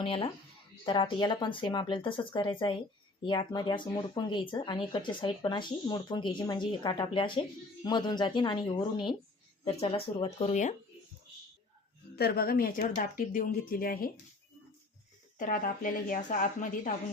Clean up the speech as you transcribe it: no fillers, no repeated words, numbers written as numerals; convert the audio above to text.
याला. तर आता याला पण सेम आपल्याला तसंच करायचं आहे. हे आतमध्ये असं मुडपून घ्यायचं आणि इकडच्या साईड पण अशी मुडपून घ्यायची, म्हणजे हे काट आपले असे मधून जातील आणि हे वरून येईल. तर चला सुरुवात करूया. तर बघा, मी याच्यावर दाबटीप देऊन घेतलेली आहे. तर आता आपल्याला हे असं आतमध्ये दाबून.